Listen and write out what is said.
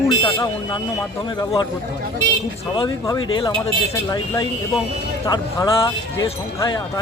টাকা অন্যান্য মাধ্যমে ব্যবহার করতে হয়। খুব স্বাভাবিকভাবেই রেল আমাদের দেশের লাইফ লাইন এবং তার ভাড়া যে সংখ্যায়।